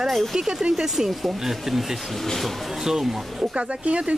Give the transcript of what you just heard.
Peraí, o que que é 35? É 35, só uma. O casaquinho é